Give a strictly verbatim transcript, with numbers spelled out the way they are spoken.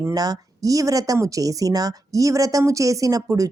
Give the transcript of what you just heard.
విన్నా, ఈ వ్రతము చేసినా, ఈ వ్రతము చేసినప్పుడు.